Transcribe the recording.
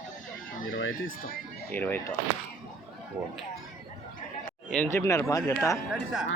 20 అయితే ఇస్తాం. 20తో. ఓకే. ఏం చెప్పినారు బా జత?